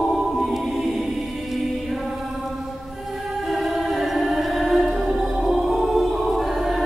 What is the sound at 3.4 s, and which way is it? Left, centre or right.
Music, centre.